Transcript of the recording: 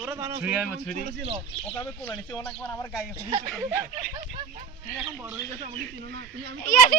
ছুরি। ছিল, ওকে আমি কোলে নিছি, অনেকবার আমার গায়ে হুঁশি করে দিছে। তুমি এখন বড় হয়ে গেছো, আমাকে চিনো না তুমি। আমি।